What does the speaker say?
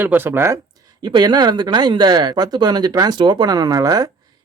பர்சப்பில் இப்போ என்ன நடந்துக்குன்னா, இந்த 10 15 டிரான்சிஸ்டர் ஓப்பன் ஆனனால.